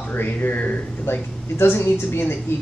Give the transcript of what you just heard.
Operator, like it doesn't need to be in the